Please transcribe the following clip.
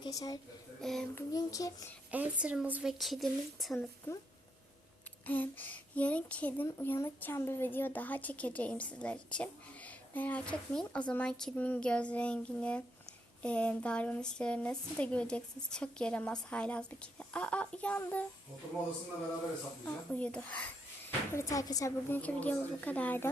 Arkadaşlar bugünkü ev turumuz ve kedimizi tanıttım. Yarın kedim uyanıkken bir video daha çekeceğim sizler için. Merak etmeyin. O zaman kedimin göz rengini, davranışlarını siz de göreceksiniz. Çok yaramaz, haylaz bir kedi. Aa, uyandı. Oturma odasında beraber hesaplayacağım. Aa, uyudu. Evet arkadaşlar, bugünkü videomuz bu kadardı.